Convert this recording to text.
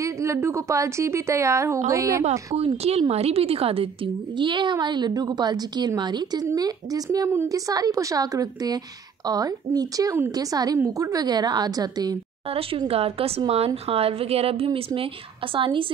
लड्डू गोपाल जी भी तैयार हो गए हैं। मैं अब आपको इनकी अलमारी भी दिखा देती हूँ। ये है हमारी लड्डू गोपाल जी की अलमारी, जिसमें हम उनकी सारी पोशाक रखते हैं और नीचे उनके सारे मुकुट वगैरह आ जाते हैं। सारा श्रृंगार का सामान, हार वगैरह भी हम इसमें आसानी से।